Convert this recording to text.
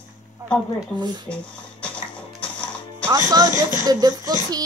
Oh, great, some wheat seeds. Also, the difficulty.